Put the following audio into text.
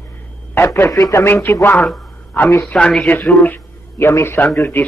É perfeitamente igual à missão de Jesus e à missão dos discípulos.